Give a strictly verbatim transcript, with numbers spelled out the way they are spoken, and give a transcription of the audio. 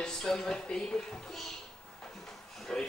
Swim with baby.